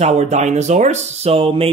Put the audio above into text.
Our dinosaurs, so maybe